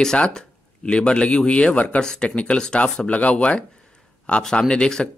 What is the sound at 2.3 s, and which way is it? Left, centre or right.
Speech, left.